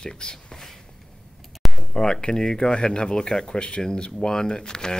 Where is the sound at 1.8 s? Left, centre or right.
Centre.